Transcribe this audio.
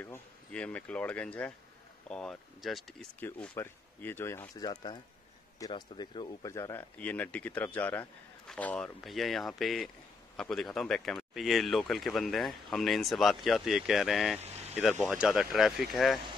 देखो ये मैक्लोडगंज है और जस्ट इसके ऊपर ये जो यहाँ से जाता है, ये रास्ता देख रहे हो ऊपर जा रहा है, ये नड्डी की तरफ जा रहा है। और भैया यहाँ पे आपको दिखाता हूँ बैक कैमरे पे, ये लोकल के बंदे हैं, हमने इनसे बात किया तो ये कह रहे हैं इधर बहुत ज़्यादा ट्रैफिक है।